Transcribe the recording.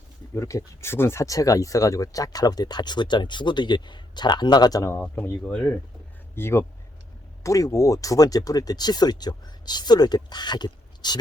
이렇게 죽은 사체가 있어가지고 쫙 달라붙어 다 죽었잖아요. 죽어도 이게 잘 안 나가잖아. 그러면 이거 뿌리고 두 번째 뿌릴 때 칫솔 있죠. 칫솔로 이렇게 다 이렇게.